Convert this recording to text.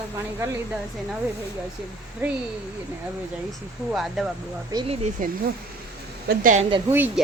પાણી કરી લીધા છે ને હવે થઈ ગયા છે ફ્રી ને હવે જઈશું સુવા. દવા બવા પી લીધી છે ને જો બધા અંદર હુઈ ગયા.